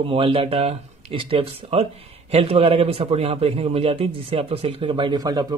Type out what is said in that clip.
Mobile data, steps और health वगैरह का भी सपोर्ट यहाँ पर देखने को मिल जाती है, जिसे आप लोग सेलेक्ट करके बाय डिफॉल्ट आप लोग।